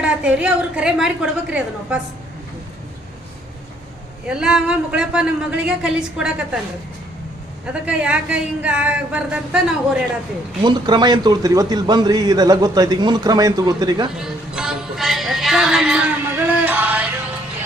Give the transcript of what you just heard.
ಮಾಡತ್ತೇವ್ರಿ. ಅವ್ರು ಕರೆ ಮಾಡಿ ಕೊಡ್ಬೇಕ್ರಿ ಅದನ್ನ ವಾಪಸ್. ಎಲ್ಲ ಅವ ಮುಕಳೆಪ್ಪ ನಮ್ಮ ಮಗಳಿಗೆ ಕಲಿಸಿ ಕೊಡಕತ್ತಾನ್ರಿ. ಅದಕ್ಕೆ ಯಾಕೆ ಹಿಂಗೆ ಆಗ್ಬಾರ್ದಂತ ನಾವು ಹೋರಾಡತ್ತೀವಿ. ಮುಂದೆ ಕ್ರಮ ಏನು ತಗೊಳ್ತೀರಿ? ಇವತ್ತು ಇಲ್ಲಿ ಬಂದ್ರಿ, ಇದೆಲ್ಲ ಗೊತ್ತಾಯ್ತು. ಈಗ ಮುಂದೆ ಕ್ರಮ ಏನು ತಗೊಳ್ತೀರಿ ಈಗ? ಒಟ್ಟ ನಮ್ಮ ಮಗಳ.